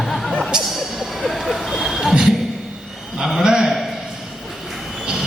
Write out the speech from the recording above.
നമ്മുടെ.